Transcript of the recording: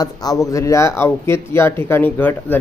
आज आवक झालेली आहे. आवकेत या ठिकाणी घट झाली.